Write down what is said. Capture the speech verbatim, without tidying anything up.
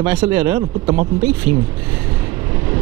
Vai acelerando, puta, a moto não tem fim.